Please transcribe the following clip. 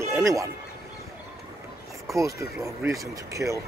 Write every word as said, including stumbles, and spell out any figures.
Anyone. Of course, there's no reason to kill.